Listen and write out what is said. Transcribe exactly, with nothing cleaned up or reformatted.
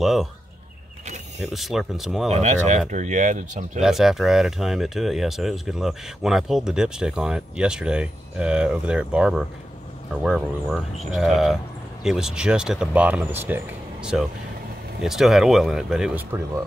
Low. It was slurping some oil out And that's there on that. after you added some to it. That's after I added a tiny bit to it, yeah, so it was good and low. When I pulled the dipstick on it yesterday uh, over there at Barber, or wherever we were, uh, it was just at the bottom of the stick. So it still had oil in it, but it was pretty low.